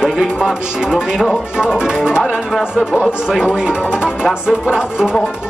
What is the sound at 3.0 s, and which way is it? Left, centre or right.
Speech, centre.